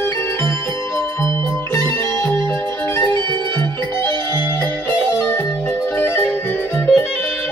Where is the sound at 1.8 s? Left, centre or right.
Left.